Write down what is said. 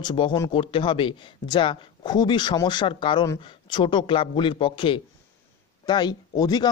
বহন করতে হবে, যা খুবই সমস্যার কারণ ছোট ক্লাবগুলির পক্ষে। তাই অধিকাংশ।